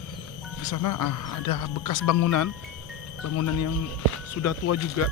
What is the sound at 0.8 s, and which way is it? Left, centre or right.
Speech, left.